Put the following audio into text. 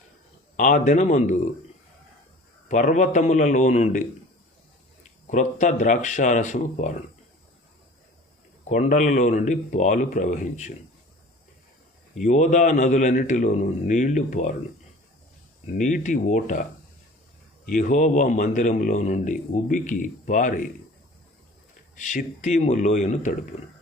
ఆ దినమందు పర్వతములలో నుండి క్రొత్త ద్రాక్షారసము పారును, కొండలలో నుండి పాలు ప్రవహించును. యోధా నదులన్నిటిలోనూ నీళ్లు పారును. నీటి ఊట యెహోవా మందిరంలో నుండి ఉబికి పారి షిత్తీము లోయను తడుపును.